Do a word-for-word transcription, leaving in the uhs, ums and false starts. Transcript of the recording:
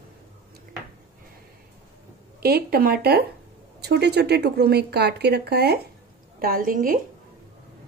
एक टमाटर छोटे छोटे टुकड़ों में काट के रखा है, डाल देंगे।